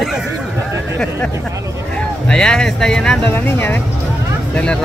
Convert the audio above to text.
Allá se está llenando la niña, ¿eh?